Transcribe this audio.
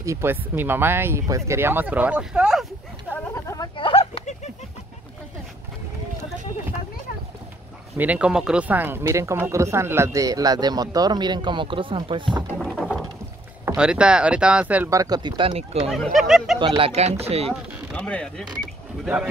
Y pues mi mamá y pues queríamos probar. Miren cómo cruzan las de motor, miren cómo cruzan pues. Ahorita va a ser el barco Titanic con la cancha y... No, hombre, así.